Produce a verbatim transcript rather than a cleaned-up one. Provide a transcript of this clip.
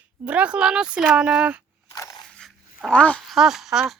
Bırak lan o silahını. Ah ha ha.